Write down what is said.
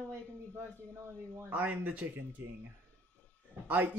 No way you can be both. You can only be one. I'm the Chicken King. I